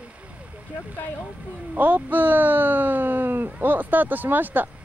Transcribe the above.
オープンをスタートしました。